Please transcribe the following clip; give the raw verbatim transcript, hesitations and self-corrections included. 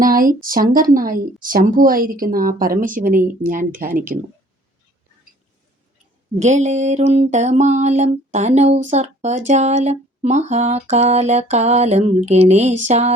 ശങ്കരനായി ശംഭുവായിരിക്കുന്ന ആ പരമശിവനെ ഞാൻ ധ്യാനിക്കുന്നു. ഗളേരുണ്ടമാലം തനൗ സർപ്പജാലം മഹാകാലകാലം ഗണേശ.